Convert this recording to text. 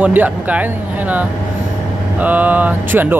Nguồn điện một cái hay là chuyển đổi.